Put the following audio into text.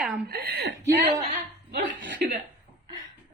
Kilo.